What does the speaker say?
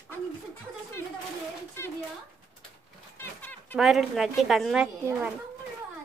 아니 무슨 처자식 내다보는 애비 취급이야? 말은 아직 안 났지만.